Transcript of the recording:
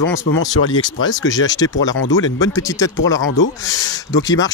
En ce moment sur AliExpress, que j'ai acheté pour la rando. Il a une bonne petite tête pour la rando. Donc il marche.